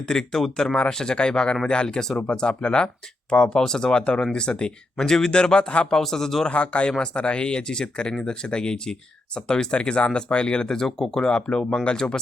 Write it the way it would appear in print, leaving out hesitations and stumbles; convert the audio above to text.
व्यतिरिक्त उत्तर महाराष्ट्राच्या काही भागांमध्ये हलक्या स्वरूपाचं आपल्याला पावसाचं वातावरण दिसत आहे. म्हणजे विदर्भात हा पावसाचा जोर हा कायम असणार आहे, याची शेतकऱ्यांनी दक्षता घ्यायची. 27 तारखेचा अंदाज पाहायला गेलं तर जो कोकण आपलं बंगालच्या.